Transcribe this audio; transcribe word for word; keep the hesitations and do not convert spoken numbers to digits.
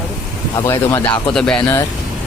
हा बघा, तुम्हाला दाखवतो बॅनर.